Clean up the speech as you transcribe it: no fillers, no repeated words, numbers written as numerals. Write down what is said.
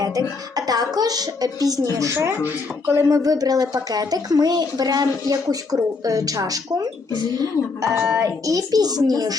А також пізніше, коли ми вибрали пакетик, ми беремо якусь чашку і пізніше.